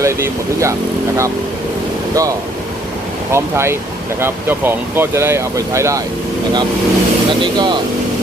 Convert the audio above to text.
อะไรดีหมดทุกอย่างนะครับ ก็ พร้อมใช้นะครับ เจ้าของก็จะได้เอาไปใช้ได้นะครับ คันนี้ก็